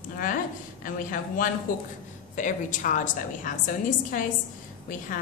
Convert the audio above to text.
All right, and we have one hook for every charge that we have. So in this case, we